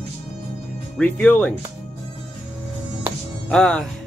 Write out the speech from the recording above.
Refueling.